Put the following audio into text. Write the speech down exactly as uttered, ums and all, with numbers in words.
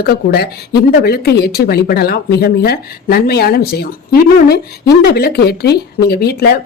கூட இந்த விளக்கு ஏற்றி வழிபடலாம். மிக மிக நன்மையான விஷயம். இன்னொன்னு, இந்த விளக்கு ஏற்றி நீங்க வீட்டுல.